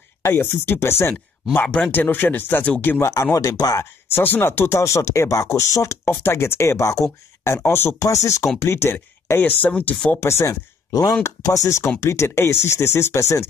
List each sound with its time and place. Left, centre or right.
0.2 s speech: left
1.5 s speech: left
3.0 s speech: left
4.1 s speech: left
6.2 s speech: left
8.0 s speech: left
8.6 s speech: left
10.2 s speech: left
10.9 s speech: left
11.4 s speech: left